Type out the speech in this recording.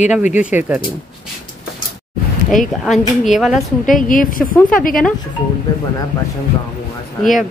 ये ना video share कर रही हूँ। एक अंजुम ये वाला सूट है, ये शिफॉन फैब्रिक है ना? शिफॉन पे बना पशम काम हुआ। ये।